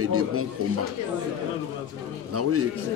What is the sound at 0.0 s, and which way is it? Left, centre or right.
Speech, right.